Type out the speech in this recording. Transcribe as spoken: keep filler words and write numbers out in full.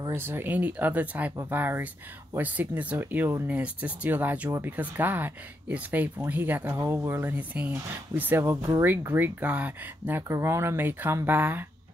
Or any other type of virus or sickness or illness to steal our joy, because God is faithful and he got the whole world in his hand. We serve a great, great God. Now, Corona may come by.